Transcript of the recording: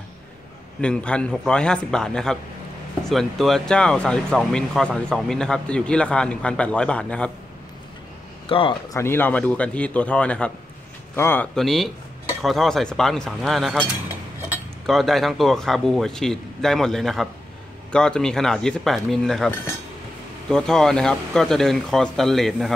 1,650 บาทนะครับ ส่วนตัวเจ้า 32 มิลคอ 32 มิลนะครับ จะอยู่ที่ราคา 1,800 บาทนะครับ ก็คราวนี้เรามาดูกันที่ตัวท่อนะครับ ก็ตัวนี้คอท่อใส่ Spark 135 นะครับ ก็ได้ทั้งตัวคาบูหัวฉีดได้หมดเลยนะครับ ก็จะมีขนาด 28 มิลนะครับ ตัวท่อนะครับก็จะเดินคอสแตนเลสนะครับ